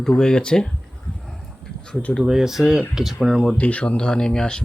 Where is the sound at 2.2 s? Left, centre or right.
Centre.